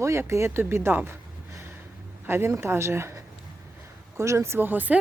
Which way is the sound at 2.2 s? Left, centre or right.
Right.